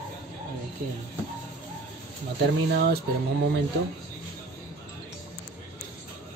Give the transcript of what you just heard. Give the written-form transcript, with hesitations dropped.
Que no ha terminado, esperemos un momento.